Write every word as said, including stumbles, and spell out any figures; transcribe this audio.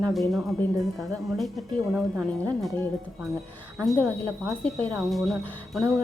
வேணும் அப்படின்றதுக்காக முளைக்கட்டிய உணவு தானியங்களை நிறைய எடுத்துப்பாங்க. அந்த வகையில் பாசிப்பயிறு அவங்க உணவு உணவு.